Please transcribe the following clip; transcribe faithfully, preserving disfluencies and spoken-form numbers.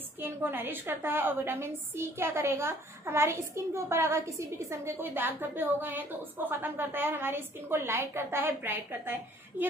Skin को nourish करता है। और विटामिन सी क्या करेगा, हमारी स्किन के ऊपर अगर किसी भी किस्म के कोई दाग धब्बे हो गए हैं तो उसको ख़त्म करता है और हमारी स्किन को लाइट करता है, ब्राइट करता है। ये।